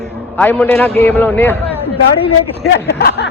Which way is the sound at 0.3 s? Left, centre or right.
Centre.